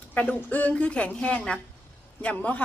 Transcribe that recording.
กระดูกอึ่งคือแข็งแฮงนะ ยำบ่เข